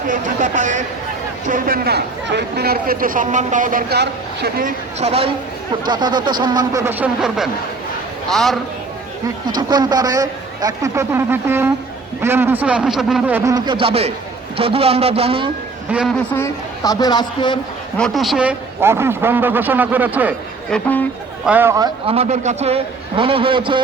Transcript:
জুতা পায়ে চলবেন না। শহীদ মিনারকে যে সম্মান দেওয়া দরকার সেটি সবাই যথাযথ সম্মান প্রদর্শন করবেন। আর কিছুক্ষণ পরে একটি প্রতিনিধি team BMDC office অভিমুখে যাবে। যদিও আমরা জানি বিএমডিসি তাদের আজকের নোটিশে অফিস বন্ধ ঘোষণা করেছে, এটি আমাদের কাছে মনে হয়েছে।